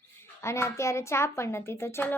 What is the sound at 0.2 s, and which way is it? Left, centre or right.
A child's voice, left.